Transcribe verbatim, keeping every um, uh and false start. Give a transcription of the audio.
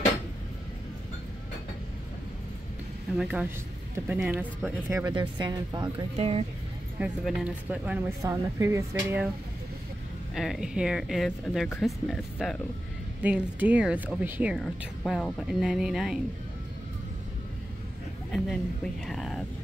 Oh my gosh, the banana split is here, but there's sand and fog right there. Here's the banana split one we saw in the previous video. Alright, here is their Christmas. So these deers over here are twelve ninety-nine. And then we have